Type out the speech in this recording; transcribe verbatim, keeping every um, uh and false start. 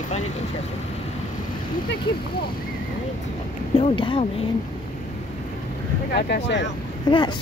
Find it interesting. You think keep cool. No doubt, man. Like I said, I got.